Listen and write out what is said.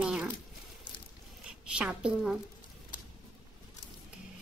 没有，少冰哦。